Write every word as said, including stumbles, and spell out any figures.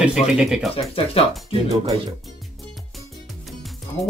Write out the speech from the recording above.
来た来た来た来た来た来た。電動解除。卵。